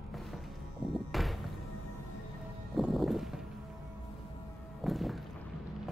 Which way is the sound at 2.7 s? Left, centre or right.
Centre.